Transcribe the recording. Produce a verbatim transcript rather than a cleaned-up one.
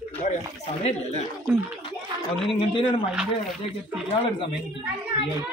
എന്താ പറയാ, സമയമില്ല അല്ലേ? ഒന്നിനും ഇങ്ങനത്തേനാണ് മൈൻഡ് റെഡിയാക്കി തിരിയാനുള്ളൊരു സമയം കിട്ടി.